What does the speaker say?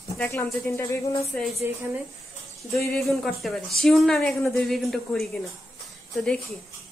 দেখলাম যে তিনটা বেগুন আছে, এই যে এখানে দই বেগুন করতে পারি। শিউর না আমি এখনো দই বেগুনটা করি কিনা, তো দেখি।